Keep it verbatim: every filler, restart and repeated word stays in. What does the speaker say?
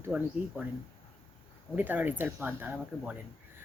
অনেকেই করেন, করে তারা রেজাল্ট পান, তারা আমাকে বলেন।